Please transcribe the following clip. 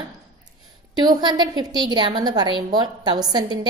250 gram എന്ന് പറയുമ്പോൾ 1000-ന്റെ.